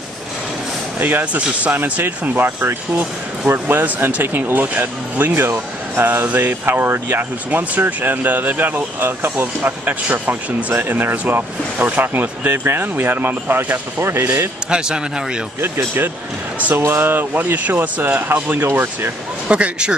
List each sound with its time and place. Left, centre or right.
0.9 s speech: right
1.3 s speech: right
2.0 s speech: right
3.8 s speech: right
4.2 s speech: right
10.7 s speech: right
14.7 s a man's voice: centre
15.6 s speech: right
17.6 s speech: right
19.4 s speech: right